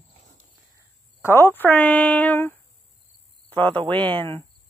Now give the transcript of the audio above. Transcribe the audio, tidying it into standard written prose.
Cold frame for the win.